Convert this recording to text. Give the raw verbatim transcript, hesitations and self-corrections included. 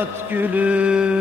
Gülüm.